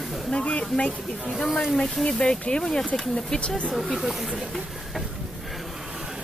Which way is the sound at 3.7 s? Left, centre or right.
Centre.